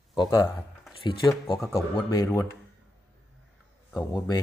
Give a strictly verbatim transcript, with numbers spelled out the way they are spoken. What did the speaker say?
Có cả phía trước có cả cổng u ét bê luôn, cổng u ét bê.